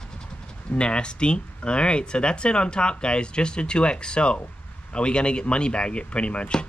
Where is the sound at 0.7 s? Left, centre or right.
Left.